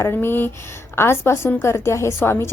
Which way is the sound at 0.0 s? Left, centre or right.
Left.